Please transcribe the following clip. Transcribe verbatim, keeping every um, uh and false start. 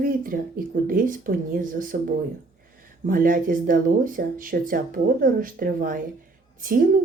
Повітря і кудись поніс за собою. Маляті здалося, що ця подорож триває цілу.